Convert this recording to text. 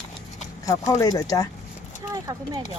ขับเข้าเลยเหรอจ๊ะ ใช่ค่ะคุณแม่เดี๋ยว